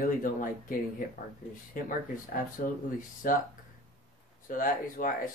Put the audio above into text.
Really don't like getting hit markers. Hit markers absolutely suck. So that is why I